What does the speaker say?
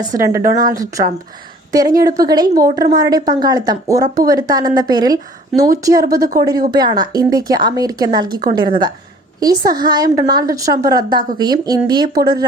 President Donald Trump. തെരഞ്ഞെടുപ്പുകളിൽ വോട്ടർമാരുടെ പങ്കാളിത്തം ഉറപ്പുവരുത്താനെന്ന പേരിൽ 160 കോടി രൂപയാണ് ഇന്ത്യക്ക് അമേരിക്ക നൽകിക്കൊണ്ടിരുന്നത്. ഈ സഹായം ഡൊണാൾഡ് ട്രംപ് റദ്ദാക്കുകയും ഇന്ത്യയെ പോലൊരു